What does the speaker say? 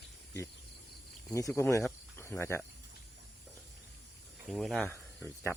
อีก20กว่ามือครับ น่าจะ ถึงเวลาจับ